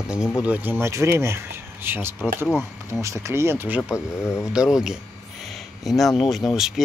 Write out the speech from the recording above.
Не буду отнимать время. Сейчас протру, потому что клиент уже в дороге. И нам нужно успеть.